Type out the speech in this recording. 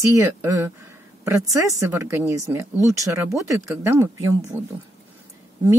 Все процессы в организме лучше работают, когда мы пьем воду.